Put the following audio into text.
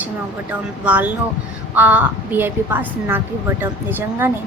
అవ్వటం, వాళ్ళు ఆ VIP pass నాకు ఇవ్వటం నిజంగా నేను.